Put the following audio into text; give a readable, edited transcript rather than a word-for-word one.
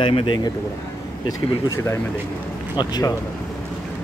में देंगे टुकड़ा, इसकी बिल्कुल सिलाई में देंगे। अच्छा।